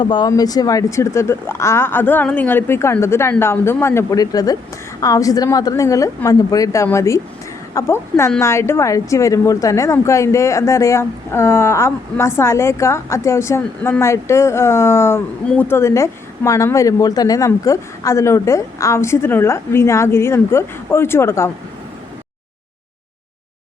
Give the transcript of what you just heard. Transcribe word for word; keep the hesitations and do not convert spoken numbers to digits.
സ്വഭാവം വെച്ച് വടിച്ചെടുത്തിട്ട് ആ അതാണ് നിങ്ങളിപ്പോൾ ഈ കണ്ടത്. രണ്ടാമതും മഞ്ഞൾപ്പൊടി ഇട്ടത്. ആവശ്യത്തിന് മാത്രം നിങ്ങൾ മഞ്ഞൾപ്പൊടി ഇട്ടാൽ മതി. അപ്പോൾ നന്നായിട്ട് വഴറ്റി വരുമ്പോൾ തന്നെ നമുക്ക് അതിന്റെ എന്താ പറയുക, ആ മസാലയൊക്കെ അത്യാവശ്യം നന്നായിട്ട് മൂത്തതിന്റെ മണം വരുമ്പോൾ തന്നെ നമുക്ക് അതിലോട്ട് ആവശ്യത്തിനുള്ള വിനാഗിരി നമുക്ക് ഒഴിച്ചു കൊടുക്കാം.